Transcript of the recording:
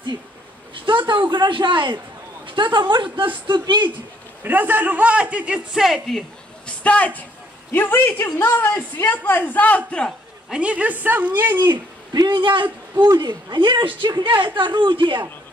Что-то угрожает, что-то может наступить, разорвать эти цепи, встать и выйти в новое светлое завтра. Они без сомнений применяют пули, они расчехляют орудия.